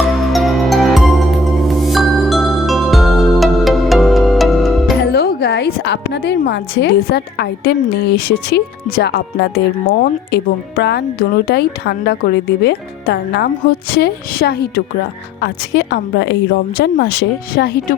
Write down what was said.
Hello guys, আপনাদের মাঝে dessert item নিয়ে এসেছি যা আপনাদের মন এবং প্রাণ দুটোটাই ঠান্ডা করে দিবে। তার নাম হচ্ছে শাহি টুকরা। আজকে আমরা এই রমজান মাসে শাহি।